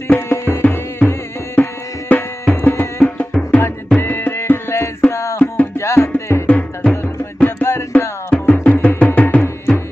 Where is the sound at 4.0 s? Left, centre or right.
Left.